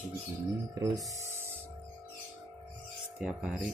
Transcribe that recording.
Begini terus setiap hari.